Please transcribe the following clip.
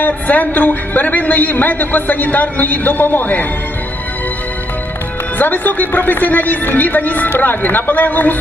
Центру первинної медико-санітарної допомоги. За високий професіоналізм, відданість справі, наполегливу.